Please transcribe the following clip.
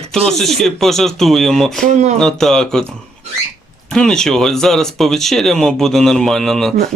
Трошечки пожартуємо. Воно. Отак от. Ну нічого, зараз повечеряємо, буде нормально.